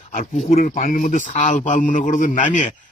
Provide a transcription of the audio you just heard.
আর পুকুরের পানির মধ্যে শাল পাল মনে করো যে নামিয়ে।